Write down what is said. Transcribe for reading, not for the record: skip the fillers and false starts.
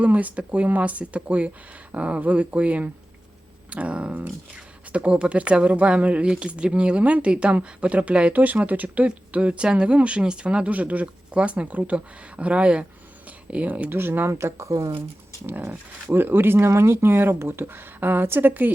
Ми з такої маси, такої великої, з такого папірця вирубаємо якісь дрібні елементи, і там потрапляє той шматочок, той, то ця невимушеність, вона дуже-дуже класно і круто грає і дуже нам так урізноманітнює роботу. Це такий.